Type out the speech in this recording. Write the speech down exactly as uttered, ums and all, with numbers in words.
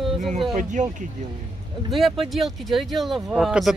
Ну, мы поделки делаем. Ну, я поделки делала, я делала вазы. А когда